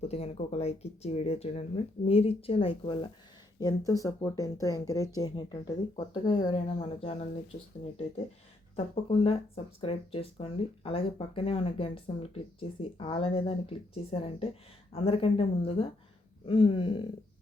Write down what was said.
కనుక ఒక లైక్ ఇచ్చి వీడియో చూడండి. మీరు ఇచ్చే లైక్ వల్ల ఎంతో సపోర్ట్, ఎంతో ఎంకరేజ్ చేసినట్టు ఉంటుంది. కొత్తగా ఎవరైనా మన ఛానల్ని చూస్తున్నట్టయితే తప్పకుండా సబ్స్క్రైబ్ చేసుకోండి. అలాగే పక్కనే ఉన్న గంట సింబల్ క్లిక్ చేసి ఆల్ అనే దాన్ని క్లిక్ చేశారంటే అందరికంటే ముందుగా.